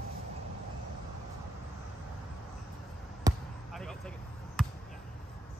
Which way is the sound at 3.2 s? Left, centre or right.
Centre.